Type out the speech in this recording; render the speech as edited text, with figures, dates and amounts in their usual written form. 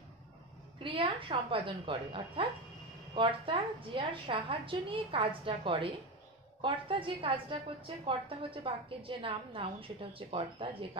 ক্রিয়া সম্পাদন করে, অর্থাৎ কর্তা যার সাহায্য নিয়ে কাজটা করে, কর্তা যে কাজটা করছে, কর্তা হচ্ছে বাক্যের যে নাম, নাউন, সেটা হচ্ছে কর্তা, যে।